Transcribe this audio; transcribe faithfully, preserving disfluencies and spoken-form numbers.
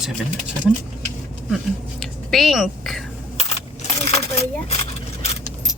Seven? Seven? Pink. Ano ba yan?